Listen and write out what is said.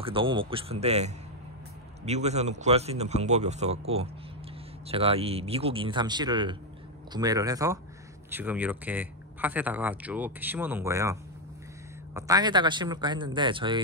너무 먹고 싶은데 미국에서는 구할 수 있는 방법이 없어갖고 제가 이 미국 인삼 씨를 구매를 해서 지금 이렇게 팥에다가 쭉 이렇게 심어 놓은 거예요. 땅에다가 심을까 했는데 저희